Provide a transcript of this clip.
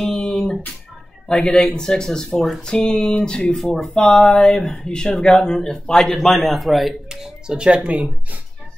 I get 8 and 6 is 14, 2, 4, 5. You should have gotten, if I did my math right, so check me.